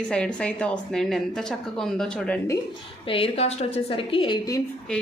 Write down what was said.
Sides అయితే వస్తున్నాయండి. ఎంత చక్కగా ఉందో చూడండి. పెయిర్ కాస్ట్ వచ్చేసరికి 18.